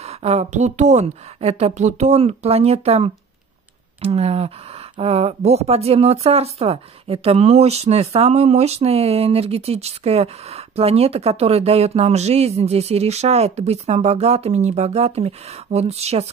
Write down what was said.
Плутон, это Плутон, планета, бог подземного царства. Это мощная, самая мощная энергетическая планета, которая дает нам жизнь здесь и решает, быть нам богатыми, небогатыми. Вот сейчас.